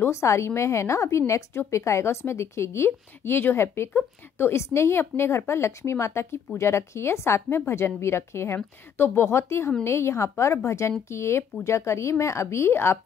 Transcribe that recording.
साड़ी में है ना, अभी नेक्स्ट जो पिक आएगा उसमें दिखेगी ये जो है पिक। तो इसने ही अपने घर पर लक्ष्मी माता की पूजा रखी है, साथ में भजन भी रखे हैं। तो बहुत ही हमने यहाँ पर भजन किए, पूजा करी। मैं अभी आप।